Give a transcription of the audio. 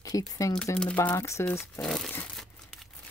Keep things in the boxes, but